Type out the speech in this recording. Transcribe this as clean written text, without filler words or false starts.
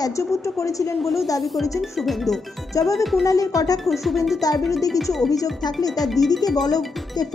ত্যাজ্যপুত্র করেছিলেন বলেও দাবি করেছেন শুভেন্দু। জবাবে কুণালের কটাক্ষ, শুভেন্দু তার বিরুদ্ধে কিছু অভিযোগ থাকলে তার দিদিকে বলকে।